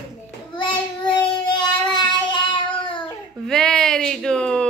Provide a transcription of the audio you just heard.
Very good.